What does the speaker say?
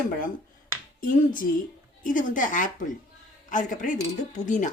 பழம், இஞ்சி, இது வந்து ஆப்பிள், அதுக்கப்புறம் இது வந்து புதினா.